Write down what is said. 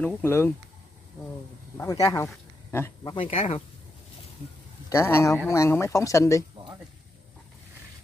Nó quất lương. Ừ. Bắt mấy cá không? Hả? Bắt mấy cá không? Cá ăn không? Không ăn không mấy phóng sinh đi. Bỏ đi.